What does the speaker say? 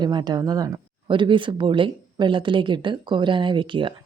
മാറ്റാവുന്നതാണ്. ഒരു പീസ് പുളി വെള്ളത്തിലേക്കിട്ട് കോരാനായി വെക്കുക.